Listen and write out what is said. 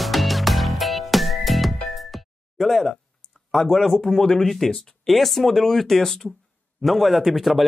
Galera, agora eu vou para o modelo de texto. Esse modelo de texto não vai dar tempo de trabalhar.